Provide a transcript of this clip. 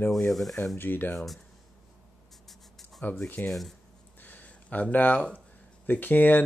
Then we have an MG down of the can. Now, the can.